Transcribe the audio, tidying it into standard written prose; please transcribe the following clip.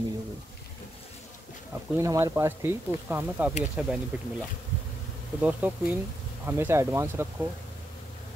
हो गई। अब क्वीन हमारे पास थी तो उसका हमें काफ़ी अच्छा बेनिफिट मिला। तो दोस्तों क्वीन हमेशा एडवांस रखो।